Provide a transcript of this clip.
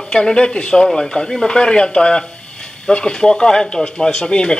Käynyt netissä ollenkaan. Viime perjantaina joskus 11:30 maissa viimeksi.